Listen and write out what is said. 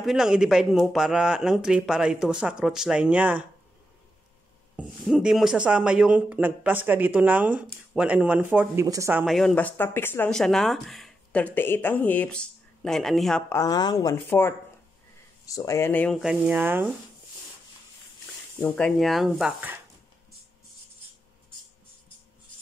Yun lang i-divide mo para ng 3 para dito sa crotch line niya. Hindi mo sasama yung nag-plus ka dito ng 1 1/4, hindi mo sasama yon. Basta fix lang siya na 38 ang hips, 9 1/2 ang 1/4. So, ayan na yung kanyang back.